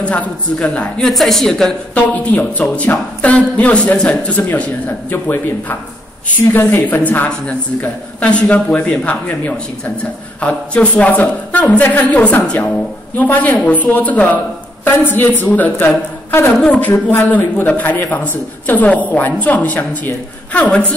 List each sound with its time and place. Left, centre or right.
0.0 s speech: centre
2.0 s speech: centre